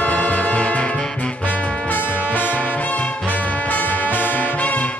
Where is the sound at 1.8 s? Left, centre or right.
Left.